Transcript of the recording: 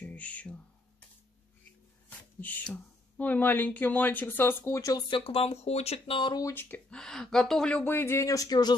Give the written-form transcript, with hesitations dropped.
Еще. Еще. Ой, маленький мальчик соскучился, к вам хочет на ручки. Готов любые денежки уже.